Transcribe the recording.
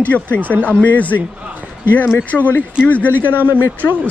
Of things and amazing. यह है metro गली। क्यों इस गली का नाम है मेट्रो?